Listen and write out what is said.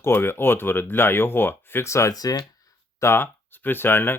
Отвори для його фіксації та спеціальне.